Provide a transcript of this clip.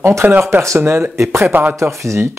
Entraîneur personnel et préparateur physique.